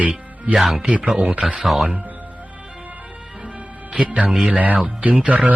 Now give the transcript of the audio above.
อย่างที่พระองค์ตรัสสอน คิดดังนี้แล้วจึงเจริญ